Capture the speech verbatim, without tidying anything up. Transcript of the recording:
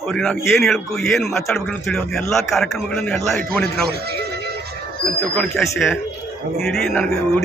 ಅವ್ರಿಗೆ ನಾವು ಏನು ಹೇಳ್ಬೇಕು, ಏನು ಮಾತಾಡ್ಬೇಕು ಅಂತ ತಿಳಿಯೋದು. ಎಲ್ಲ ಕಾರ್ಯಕ್ರಮಗಳನ್ನು ಎಲ್ಲ ಇಟ್ಕೊಂಡಿದ್ರು ಅವರು ಅಂತ ತಿಳ್ಕೊಂಡು ಕ್ಯಾಶೆ ಇಡೀ ನನಗೆ.